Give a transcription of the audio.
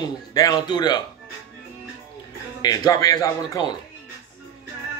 Down through there. And drop your ass off on the corner.